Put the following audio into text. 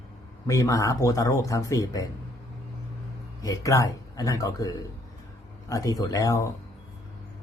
มีมหาภูตรูปทั้งสี่เป็น เหตุใกล้ อันนั้นก็คือ ที่สุดแล้ว